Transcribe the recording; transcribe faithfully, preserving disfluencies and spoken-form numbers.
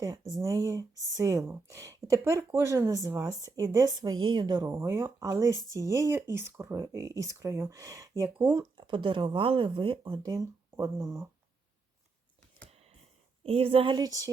з неї силу. І тепер кожен із вас іде своєю дорогою, але з тією іскрою, іскрою, яку подарували ви один одному. І взагалі, чи